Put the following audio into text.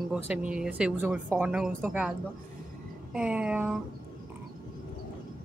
Se uso il phon con sto caldo.